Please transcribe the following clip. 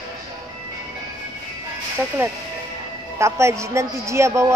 Coklat. Tak apa, nanti Jia bawa.